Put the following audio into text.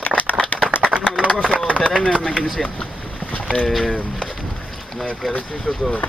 Δίνουμε λόγο στο τερέν Μεγενησία. Να ευχαριστήσω το